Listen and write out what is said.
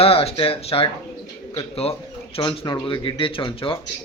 ಅಷ್ಟೇ ಶಾರ್ಟ್ ಕತ್ತು, ಚೋಂಚ್ ನೋಡ್ಬೋದು, ಗಿಡ್ಡಿ ಚೋಂಚು.